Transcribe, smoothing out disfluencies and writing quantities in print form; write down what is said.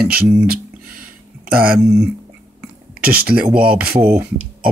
Mentioned just a little while before.